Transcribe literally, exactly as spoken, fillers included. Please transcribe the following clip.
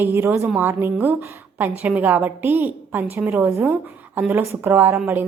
ఈరోజు మార్నింగ్ పంచమి కాబట్టి పంచమి రోజు, అందులో శుక్రవారం పడింది.